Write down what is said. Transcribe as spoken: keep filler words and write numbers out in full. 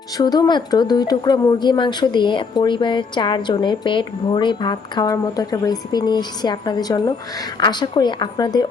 শুধুমাত্র দুই টুকরো মুরগির মাংস দিয়ে পরিবারের চারজনের পেট ভরে ভাত খাওয়ার মতো একটা রেসিপি নিয়ে এসেছি আপনাদের জন্য। আশা করি আপনাদের।